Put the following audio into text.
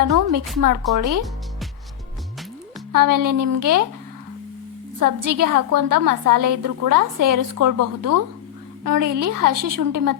Mix ಮಾಡ್ಕೊಳ್ಳಿ. ಆಮೇಲೆ ನಿಮಗೆ ಸಬ್ಜಿಗೆ ಹಾಕುವಂಥ ಮಸಾಲೆ ಇದ್ದರೂ ಕೂಡ ಸೇರಿಸ್ಕೊಳ್ಬಹುದು. ನೋಡಿ, ಇಲ್ಲಿ ಹಸಿ ಶುಂಠಿ ಮತ್ತು.